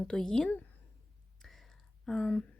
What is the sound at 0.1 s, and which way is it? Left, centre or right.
Speech, centre.